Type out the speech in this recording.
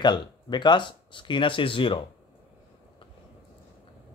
Because skewness is 0.